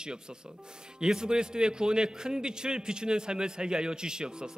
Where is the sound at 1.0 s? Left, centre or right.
Right.